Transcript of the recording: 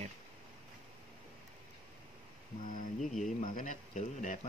Mà viết vậy mà cái nét chữ đẹp.